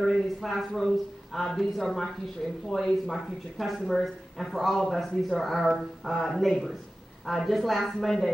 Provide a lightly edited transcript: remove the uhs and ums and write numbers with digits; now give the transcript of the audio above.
Are in these classrooms, these are my future employees, my future customers, and for all of us, these are our neighbors. Just last Monday,